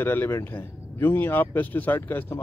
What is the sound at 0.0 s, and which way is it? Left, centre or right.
A man's voice, left.